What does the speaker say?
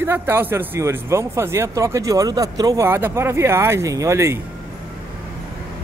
Natal, senhoras e senhores. Vamos fazer a troca de óleo da Trovoada para a viagem, olha aí.